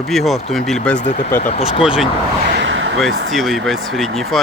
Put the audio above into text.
Пробігу, автомобіль без ДТП та пошкоджень. Весь цілий, весь в рідній фарбі.